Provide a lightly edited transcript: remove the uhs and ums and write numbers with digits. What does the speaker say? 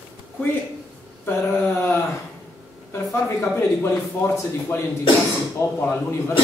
Qui per farvi capire di quali forze, di quali entità si popola l'universo.